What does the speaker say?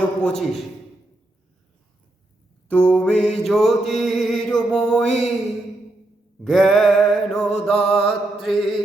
25। তুমি জ্যোতির্ময়ী জ্ঞানদাত্রী।